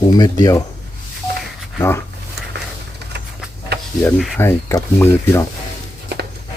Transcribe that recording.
ปูเม็ดเดียว เนาะ เขียนให้กับมือพี่น้อง